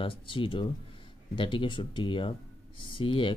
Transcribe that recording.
Plus 0, that equals to T of cx.